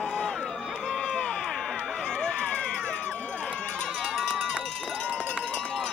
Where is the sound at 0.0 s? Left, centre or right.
Left.